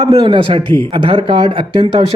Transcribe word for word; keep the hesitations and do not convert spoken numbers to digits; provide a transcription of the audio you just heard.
मिळवण्यासाठी आधार कार्ड अत्यंत आवश्यक.